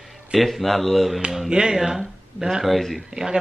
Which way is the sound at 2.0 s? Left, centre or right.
Centre.